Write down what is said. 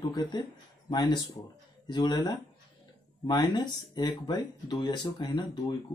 କେତେ? -4 is ହେଲା -1/2 ଆସିବ, କାହିଁକି ନା 2କୁ।